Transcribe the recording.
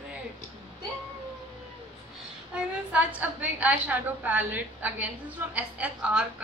This is such a big eyeshadow palette. Again, this is from SFR.